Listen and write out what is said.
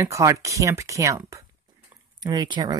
Called Camp Camp. I know you can't really